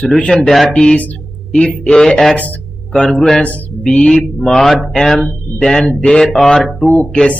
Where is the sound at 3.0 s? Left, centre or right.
Centre.